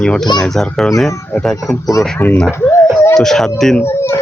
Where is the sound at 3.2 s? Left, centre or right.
Centre.